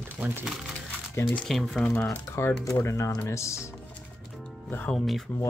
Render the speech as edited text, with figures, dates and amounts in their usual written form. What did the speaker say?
20. Again, these came from Cardboard Anonymous, the homie from